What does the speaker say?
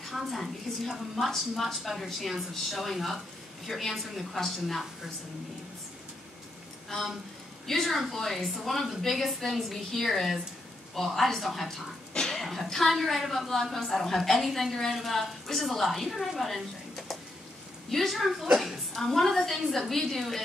Content, because you have a much, much better chance of showing up if you're answering the question that person needs. Use your employees. So one of the biggest things we hear is, well, I just don't have time. I don't have time to write about blog posts. I don't have anything to write about, which is a lie. You can write about anything. Use your employees. One of the things that we do